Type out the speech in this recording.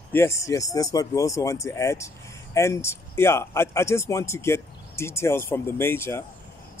Yes, that's what we also want to add. And yeah, I just want to get details from the major.